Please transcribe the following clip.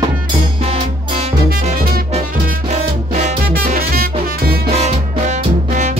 (no speech)